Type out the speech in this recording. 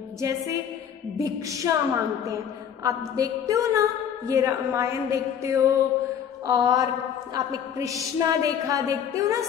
जैसे भिक्षा मांगते हैं, आप देखते हो ना, ये रामायण देखते हो और आपने कृष्णा देखा, देखते हो ना।